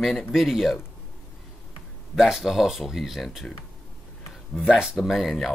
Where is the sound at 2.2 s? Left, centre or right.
Centre.